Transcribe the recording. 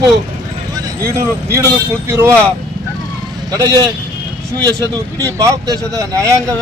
ನೀಡಲು ಕುಳಿತಿರುವ ಕಡೆಗೆ ಶೂ ಎಸೆದು ಇಡೀ ಭಾರತ ದೇಶದ ನ್ಯಾಯಾಂಗ.